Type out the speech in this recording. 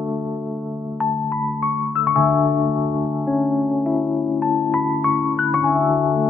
(no speech)